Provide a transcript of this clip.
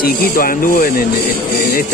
Chiquito anduvo en este.